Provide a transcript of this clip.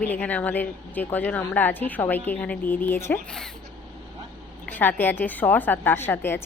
এখানে আমাদের যে কজন আমরা আছি সবাইকে এখানে দিয়ে দিয়েছে। সাথে আছে সস আর তার সাথে আছে।